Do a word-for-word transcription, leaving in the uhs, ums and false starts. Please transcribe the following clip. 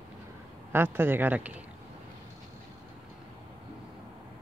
hasta llegar aquí.